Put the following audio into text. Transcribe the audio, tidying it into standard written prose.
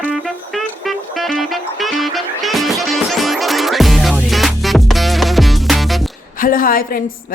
Hello hi friends,